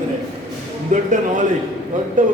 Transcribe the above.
ದೊಡ್ಡ ನಾಲೆಜ್, ದೊಡ್ಡ.